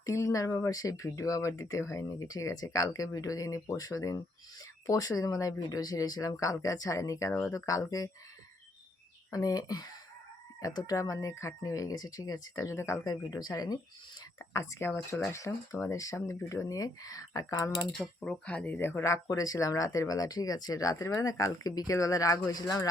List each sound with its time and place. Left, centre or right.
0.0 s speech: left
9.3 s speech: left
13.1 s speech: left
14.3 s speech: left
18.2 s speech: centre
19.0 s speech: left